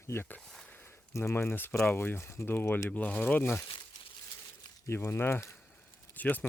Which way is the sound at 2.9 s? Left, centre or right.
Left.